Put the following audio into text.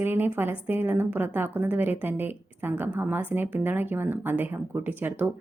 ഇസ്രയേലിനെ ഫലസ്തീനിൽ നിന്നും പുറത്താക്കുന്നതുവരെ തന്റെ സംഘം ഹമാസിനെ പിന്തുണയ്ക്കുമെന്നും അദ്ദേഹം കൂട്ടിച്ചേർത്തു.